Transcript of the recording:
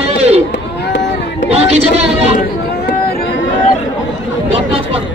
बाकीचे.